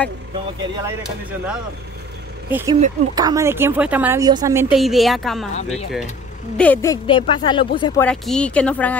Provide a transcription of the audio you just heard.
Como quería el aire acondicionado. Es que, cama, ¿de quién fue esta maravillosamente idea, cama? ¿De qué? De pasar los buses por aquí, que no fueran a